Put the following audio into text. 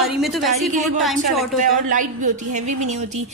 में तो वैसे ही बहुत टाइम शॉर्ट होता है और लाइट भी होती है, हैवी भी नहीं होती।